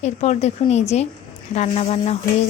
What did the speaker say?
এরপর দেখুন এই যে রান্না বান্না হয়ে।